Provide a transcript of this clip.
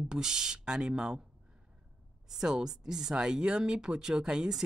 Bush animal. So this is our yummy pocho. Can you see